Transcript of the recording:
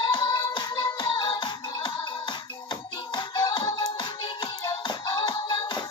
Di ko na mapipigilan ang aking.